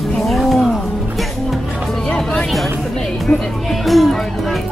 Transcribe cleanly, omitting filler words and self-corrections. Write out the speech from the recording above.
Oh.